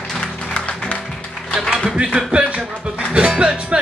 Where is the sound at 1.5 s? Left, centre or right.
Centre.